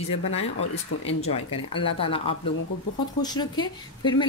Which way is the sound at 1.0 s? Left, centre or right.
Centre.